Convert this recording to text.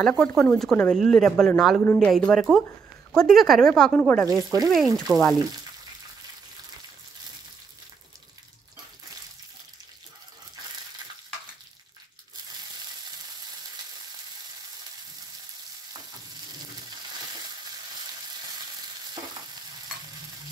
నలకొట్టుకొని ఉంచుకున్న వెల్లుల్లి రెబ్బలు 4 నుండి 5 వరకు, కొద్దిగా కరివేపాకును కూడా వేసుకొని వేయించుకోవాలి.